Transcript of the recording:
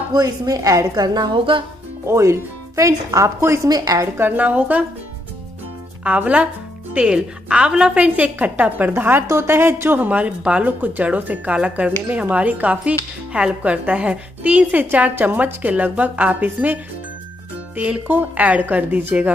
आपको इसमें ऐड करना होगा ऑयल। फ्रेंड्स, आपको इसमें ऐड करना होगा आंवला तेल। आंवला फ्रेंड्स एक खट्टा पदार्थ होता है जो हमारे बालों को जड़ों से काला करने में हमारी काफ़ी हेल्प करता है। 3 से 4 चम्मच के लगभग आप इसमें तेल को ऐड कर दीजिएगा।